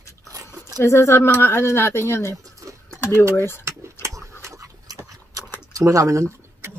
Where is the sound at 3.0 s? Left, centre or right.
Left.